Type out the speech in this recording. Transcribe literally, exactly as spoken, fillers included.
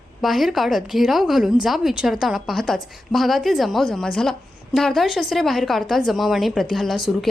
बाहेर काढत घेराव घालून जाब विचारताना पाहताच भागातील जमाव जमा झाला. धारदार शस्त्रे बाहेर काढताच जमावाने प्रतिहल्ला सुरू केला.